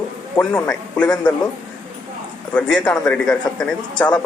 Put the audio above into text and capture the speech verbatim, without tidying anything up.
కొన్ని ఉన్నాయి. పులివెందుల్లో వివేకానంద రెడ్డి గారి హత్య అనేది చాలా.